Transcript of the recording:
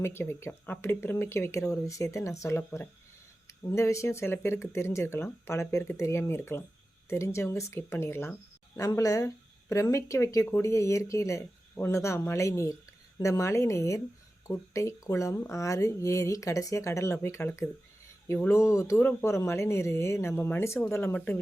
பிரமிக்க வைக்கும். அப்படி பிரமிக்க வைக்கிற ஒரு விஷயத்தை நான் சொல்ல போகிறேன். இந்த விஷயம் சில பேருக்கு தெரிஞ்சிருக்கலாம், பல பேருக்கு தெரியாமல் இருக்கலாம். தெரிஞ்சவங்க ஸ்கிப் பண்ணிடலாம். நம்மளை பிரமிக்க வைக்கக்கூடிய இயற்கையில் ஒன்று தான் மழை நீர். இந்த மழை நீர் குட்டை, குளம், ஆறு, ஏரி, கடைசியாக கடலில் போய் கலக்குது. இவ்வளோ தூரம் போகிற மழை நீர் நம்ம மனுஷ உடலை மட்டும்.